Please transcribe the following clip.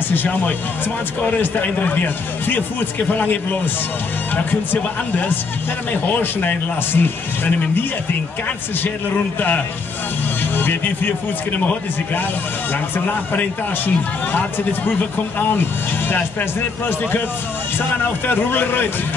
Schau mal, 20 Euro ist der Eintritt wert. 4 Fußke verlange ich bloß. Da könnt ihr aber anders, nicht einmal Haar schneiden lassen. Dann nehmen wir den ganzen Schädel runter. Wer die 4 Fußke nicht mehr hat, ist egal. Langsam nach bei den Taschen. Hauptsache, das Pulver kommt an. Da speisen nicht bloß die Köpfe, sondern auch der Rubel rollt.